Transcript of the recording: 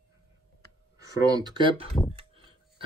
Front cap.